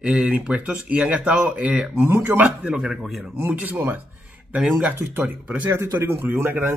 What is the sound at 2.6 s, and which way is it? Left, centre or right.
Speech, centre.